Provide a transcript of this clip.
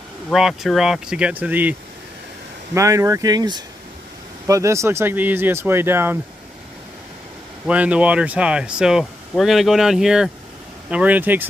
Rock to rock to get to the mine workings. But this looks like the easiest way down when the water's high. So we're gonna go down here and we're gonna take